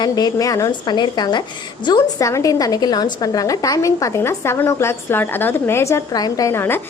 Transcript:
And டேட்மே announce பண்ணியிருக்காங்க. June 17 அன்னைக்கு launch பண்ணுறாங்க. டைமிங் பார்த்தீங்கன்னா 7 o'clock slot, அதாவது மேஜர் ப்ரைம் டைமான.